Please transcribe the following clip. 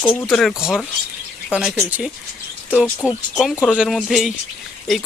কবুতরের ঘর বানাই ফেলছি। তো খুব কম খরচের মধ্যেই এই।